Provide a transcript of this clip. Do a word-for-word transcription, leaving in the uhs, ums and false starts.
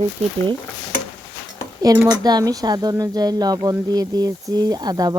কেটে। এর মধ্যে আমি স্বাদ অনুযায়ী লবণ দিয়ে দিয়েছি, আদা।